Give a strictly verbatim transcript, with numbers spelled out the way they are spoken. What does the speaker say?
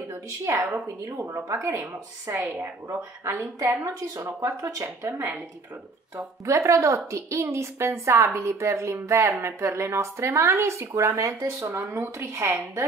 dodici euro, quindi l'uno lo pagheremo sei euro. All'interno ci sono quattrocento millilitri di prodotto. Due prodotti indispensabili per l'inverno e per le nostre mani sicuramente sono NutriHand.